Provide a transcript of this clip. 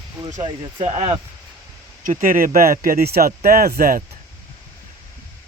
Получається CF 4B50TZ.